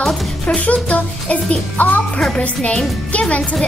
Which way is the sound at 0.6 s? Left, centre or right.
Left.